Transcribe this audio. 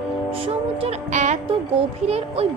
সমুদ্রের এত গভীরের ওই